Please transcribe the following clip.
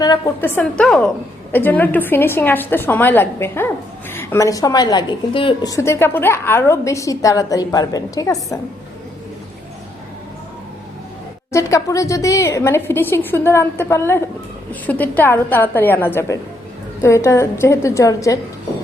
আপনারা করতেছেন তো এই জন্য একটু ফিনিশিং আসতে সময় লাগবে, হ্যাঁ মানে সময় লাগে, কিন্তু সুতির কাপড়ে আরো বেশি তাড়াতাড়ি পারবেন, ঠিক আছে। জর্জেট কাপড়ে যদি মানে ফিনিশিং সুন্দর আনতে পারলে সুতিরটা আরো তাড়াতাড়ি আনা যাবে। তো এটা যেহেতু জর্জেট।